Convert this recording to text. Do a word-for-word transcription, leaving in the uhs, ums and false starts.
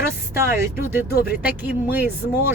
Зростають, люди добрі, так і ми зможемо.